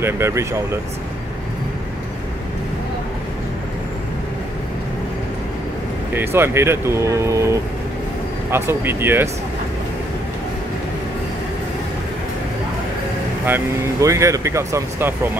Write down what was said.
And beverage outlets. Okay, so I'm headed to Asok BTS. I'm going there to pick up some stuff from